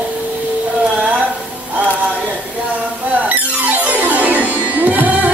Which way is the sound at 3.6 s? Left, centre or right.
Right.